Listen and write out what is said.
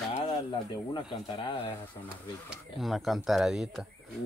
Las de una cantarada, esas son las ricas. Una cantaradita.